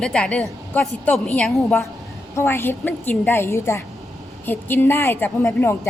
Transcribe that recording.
เด้อจ้าเด้อก็สิต้มอีหยังฮู้บ่เพราะว่าเห็ดมันกินได้อยู่จ้ะ เห็ดกินได้จ้ะพ่อแม่พี่น้องจ้ะ